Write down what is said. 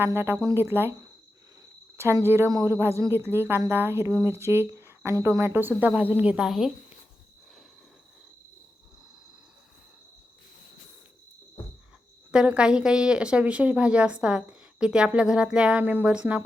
कांदा टाकून घेतला आहे. छान जिरं मोहरी भाजून घेतली, कांदा, हिरवी मिरची आणि टोमॅटोसुद्धा भाजून घेत आहे. तर काही काही अशा विशेष भाज्या असतात की ते आपल्या घरातल्या मेंबर्सना.